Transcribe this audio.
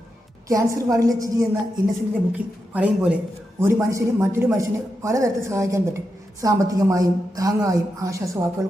Cancer വാർഡിലെ ചിരി എന്ന ഇന്നസെന്റിന്റെ ബുക്കിൽ പറയും പോലെ ഒരു മനുഷ്യന് മറ്റൊരു മനുഷ്യനെ പലതരത്തിൽ സഹായിക്കാൻ പറ്റും. സാമ്പത്തികമായും താങ്ങായും ആശ്വാസവാക്കുകൾ.